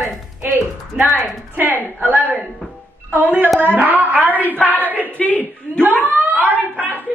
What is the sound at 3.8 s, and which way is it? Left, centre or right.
Speech, right.